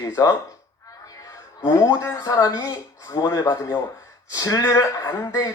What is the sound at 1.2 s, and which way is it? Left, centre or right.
Music, left.